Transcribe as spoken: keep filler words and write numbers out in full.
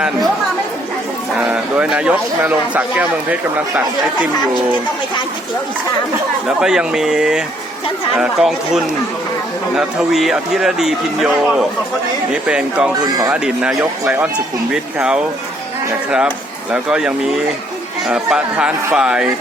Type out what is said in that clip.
เอ่อโดยนายกณรงค์ศักดิ์แก้วเมืองเพชรกำลังตักไอติมอยู่ ต้องไปทานก๋วยเตี๋ยวอีกชาม แล้วก็ยังมี เอ่อกองทุน นะทวีอภิรดีพินโย นี่เป็นกองทุนของอดีตนายกไลออนสุขุมวิทเขา นะครับ แล้วก็ยังมีเอ่อประธานฝ่าย